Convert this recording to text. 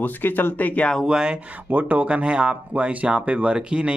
उसके चलते क्या हुआ है, वो टोकन है आपको गाइस यहाँ पे वर्क ही नहीं।